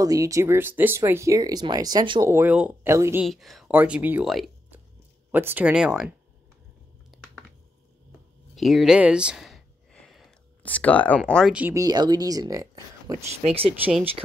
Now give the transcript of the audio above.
The YouTubers, this right here is my Essential Oil LED RGB light. Let's turn it on. Here it is. It's got RGB LEDs in it, which makes it change